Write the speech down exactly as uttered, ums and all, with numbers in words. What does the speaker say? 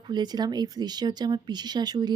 খুলেছিলাম। এই ফ্রিজটা হচ্ছে আমার পিসি শাশুড়ি।